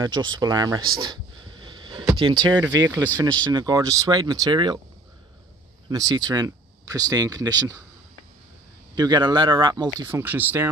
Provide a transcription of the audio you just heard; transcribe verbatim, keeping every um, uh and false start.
Adjustable armrest. The interior of the vehicle is finished in a gorgeous suede material and the seats are in pristine condition. You do get a leather wrap multifunction steering.